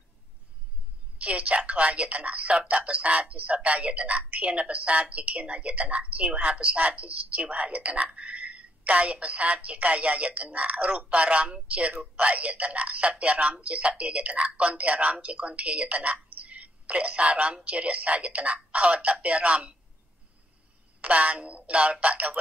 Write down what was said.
ជាចក្ខុយតនៈ សោតប្រសាទជាសោតាយតនៈ ឃានប្រសាទជាឃានយតនៈ ជីវហាប្រសាទជាជីវហាយតនៈ កាយប្រសាទជាកាយាយតនៈ រូបារម្មណ៍ជារូបយតនៈ សត្យារម្មណ៍ជាសត្យាយតនៈ គន្ធារម្មណ៍ជាគន្ធាយតនៈ រសារម្មណ៍ជារសាយតនៈ ផតពរម្មណ៍បានដល់បត